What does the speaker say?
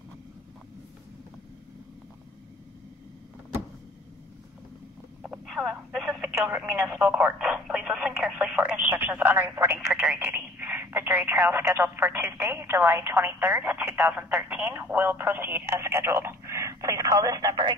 Hello, this is the Gilbert Municipal Court. Please listen carefully for instructions on reporting for jury duty. The jury trial scheduled for Tuesday, July 23rd, 2013 will proceed as scheduled. Please call this number.